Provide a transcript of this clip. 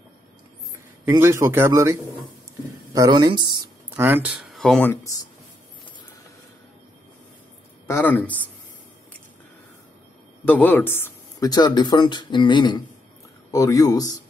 English vocabulary, paronyms and homonyms. Paronyms. The words which are different in meaning or use.